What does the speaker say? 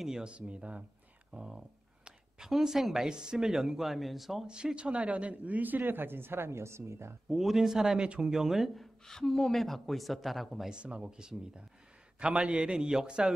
이었습니다. 평생 말씀을 연구하면서 실천하려는 의지를 가진 사람이었습니다. 모든 사람의 존경을 한 몸에 받고 있었다라고 말씀하고 계십니다. 가말리엘은 이 역사